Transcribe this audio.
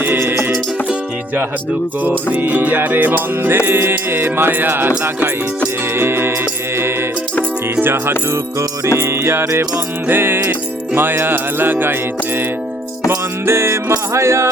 কি জাদু করিয়া রে বন্ধে মায়া লাগাইছে, কি জাদু করিয়া রে বন্ধে মায়া লাগাইছে, বন্দে মায়া।